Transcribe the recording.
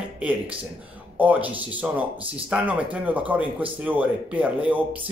Eriksen. Oggi si stanno mettendo d'accordo in queste ore per le opzioni.